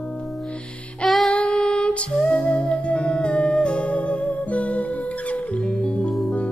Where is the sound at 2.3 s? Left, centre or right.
Left.